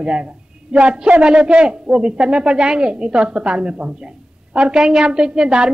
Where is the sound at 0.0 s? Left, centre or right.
Centre.